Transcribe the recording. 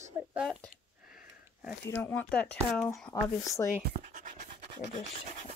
Like that. And if you don't want that towel, obviously, you're just